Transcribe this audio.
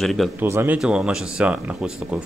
Ребят, кто заметил, она сейчас вся находится в такой